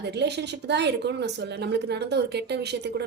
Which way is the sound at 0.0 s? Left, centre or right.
Right.